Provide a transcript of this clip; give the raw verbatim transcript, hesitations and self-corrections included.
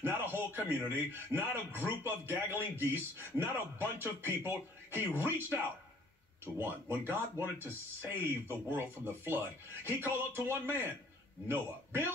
Not a whole community, not a group of gaggling geese, not a bunch of people. He reached out to one. When God wanted to save the world from the flood, he called out to one man, Noah. Build.